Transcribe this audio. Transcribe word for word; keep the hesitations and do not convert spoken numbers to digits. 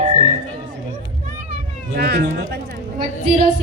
सोन्याचा नशीब आहे. तुझा lucky number? One zero.